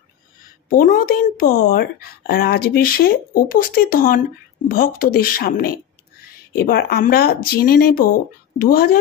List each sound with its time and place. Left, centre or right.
0.7 s speech: left